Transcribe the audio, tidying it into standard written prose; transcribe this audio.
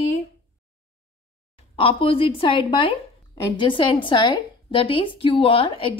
Opposite side by adjacent side, that is QR.